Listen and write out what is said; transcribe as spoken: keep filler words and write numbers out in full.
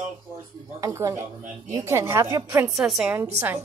I'm going to, you can have your princess and scientist.